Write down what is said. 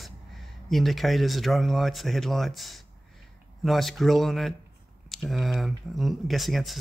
Indicators, the driving lights, the headlights. Nice grill on it. I'm guessing that's